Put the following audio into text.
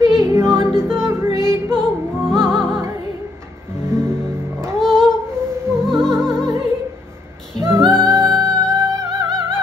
Beyond the rainbow, why? Oh, why can't